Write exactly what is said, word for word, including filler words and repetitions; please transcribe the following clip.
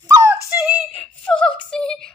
Foxy! Foxy!